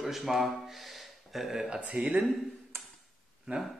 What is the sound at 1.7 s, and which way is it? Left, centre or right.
Speech, right.